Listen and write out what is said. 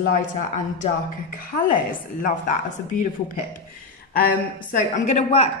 Lighter and darker colours. Love that. That's a beautiful pip. So I'm going to work